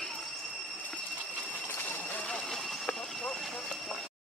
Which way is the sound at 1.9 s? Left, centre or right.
Left.